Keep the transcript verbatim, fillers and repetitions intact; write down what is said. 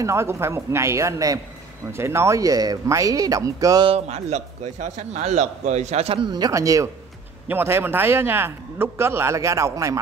Nói cũng phải một ngày á anh em. Mình sẽ nói về máy, động cơ, mã lực, rồi so sánh mã lực, rồi so sánh rất là nhiều. Nhưng mà theo mình thấy á nha, đúc kết lại là ga đầu con này mạnh.